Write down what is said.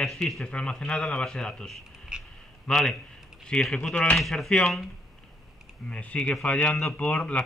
Existe, está almacenada en la base de datos. Vale, si ejecuto la inserción, me sigue fallando por la